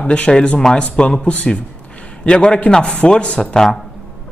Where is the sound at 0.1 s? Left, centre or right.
Left.